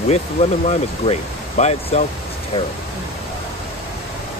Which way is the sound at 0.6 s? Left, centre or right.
Left.